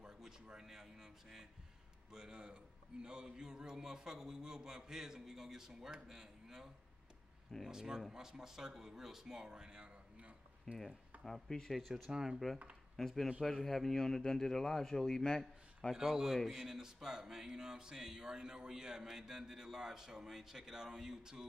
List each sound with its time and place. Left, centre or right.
0.0 s a sound: centre
2.1 s speech: right
10.7 s a man's voice: centre
12.1 s speech: centre
12.9 s a man's voice: centre
15.9 s speech: centre
16.3 s speech: centre